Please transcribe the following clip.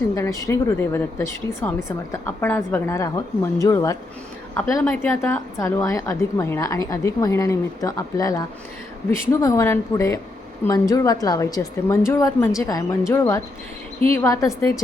चिंतन श्री गुरुदेव दत्त, श्री स्वामी समर्थ. आपण आज बघणार आहोत मंजूळवात. आपल्याला माहिती आहे, आता चालू आहे अधिक महिना आणि अधिक महिन्यानिमित्त आपल्याला विष्णू भगवानांपुढे मंजूळवात लावायची असते. मंजूळवात म्हणजे काय? मंजूळवात ही वात असते.